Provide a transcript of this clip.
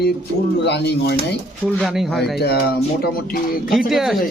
Full running হয় নাই। Full running হয় নাই। এটা মোটামুটি হিটে।